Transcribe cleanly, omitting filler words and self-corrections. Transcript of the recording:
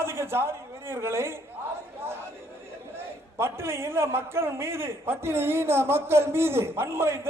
ஆதிக்க ஜாதி வெறியர்களை பட்டியல் இன மக்கள் மீது பட்டியல் ஈன மக்கள் மீது வன்முறை.